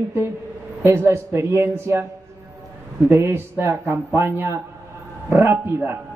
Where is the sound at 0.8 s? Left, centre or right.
Right.